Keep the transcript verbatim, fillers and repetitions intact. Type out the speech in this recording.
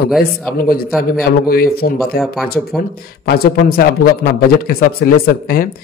तो गाइस आप लोगों को जितना भी मैं आप लोगों को ये फ़ोन बताया, पांचों फ़ोन पांचों फ़ोन से आप लोग अपना बजट के हिसाब से ले सकते हैं।